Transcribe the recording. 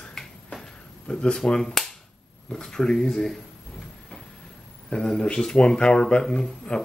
But this one looks pretty easy. And then there's just one power button up.